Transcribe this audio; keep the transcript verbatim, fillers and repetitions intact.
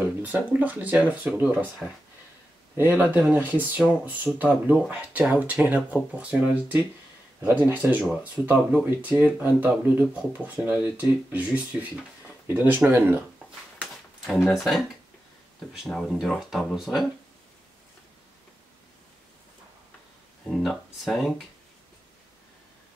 cinq ولا خليتيها neuf sur deux راه صحيح. Et la dernière question, ce tableau، حتى عاوتاني proportionnalité غادي نحتاجوها. Ce tableau est-il un tableau de proportionnalité justifié؟ إذا شنو عندنا؟ عندنا خمسة. دابا باش نعاود ندير واحد الطابلو صغير، عندنا خمسة.